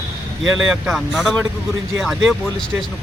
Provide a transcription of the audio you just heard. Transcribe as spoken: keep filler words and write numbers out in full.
వీళ్ళ యొక్క నడవడిక గురించి అదే పోలీస్ స్టేషన్.